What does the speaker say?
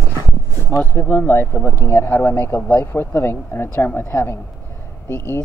Most people in life are looking at how do I make a life worth living and a retirement worth having. The